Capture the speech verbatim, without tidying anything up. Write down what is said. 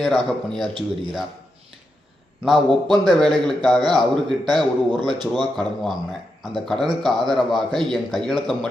பணியாற்றி வருகிறார். நான் ஒப்பந்த வேலைகளுக்காக அவர்கிட்ட ஒரு ஒரு லட்ச ரூபா கடன் வாங்கினேன். அந்த கடனுக்கு ஆதரவாக என் கையெழுத்தை மட்டும்.